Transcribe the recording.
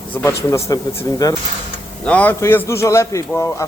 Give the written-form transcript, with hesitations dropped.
Zobaczmy następny cylinder. No, tu jest dużo lepiej, bo aż